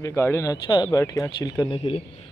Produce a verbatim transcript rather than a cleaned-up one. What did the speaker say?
ये गार्डन अच्छा है बैठ के यहाँ चिल करने के लिए।